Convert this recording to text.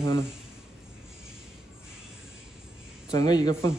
了，整个一个缝。